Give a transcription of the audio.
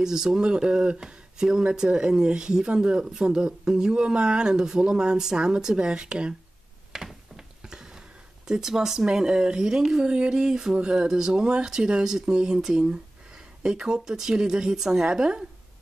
Deze zomer veel met de energie van de nieuwe maan en de volle maan samen te werken. Dit was mijn reading voor jullie voor de zomer 2019. Ik hoop dat jullie er iets aan hebben.